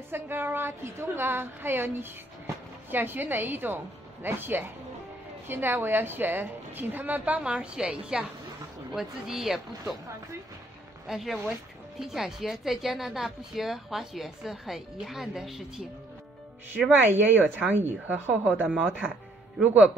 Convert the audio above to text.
身高啊，体重啊，还有你想学哪一种来选。现在我要选，请他们帮忙选一下，我自己也不懂，但是我挺想学，在加拿大不学滑雪是很遗憾的事情。室外也有长椅和厚厚的毛毯，如果不。